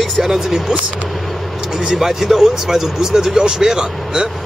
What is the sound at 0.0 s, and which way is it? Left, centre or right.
Speech, centre.